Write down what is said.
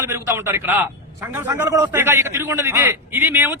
పెరుగుతా ఉంటారు ఇక్కడ. సంఘాలు కూడా వస్తాయి. ఇక తిరుగుండదు. ఇది మేము.